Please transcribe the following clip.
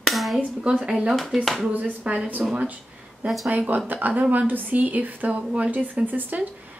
Guys, because I love this Roses palette so much, that's why I got the other one to see if the quality is consistent.